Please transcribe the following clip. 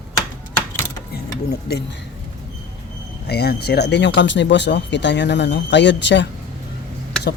Ayan, bunot din. Ayan, sira din yung cams ni boss, oh. Kita nyo naman, oh. Kayod siya. So,